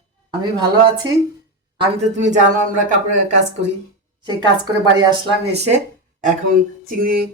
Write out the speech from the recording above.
আমি ভালো আছি। আমি তো তুমি জানো আমরা কাপড়ের কাজ করি, সেই কাজ করে বাড়ি আসলাম, এসে এখন চিংড়ি।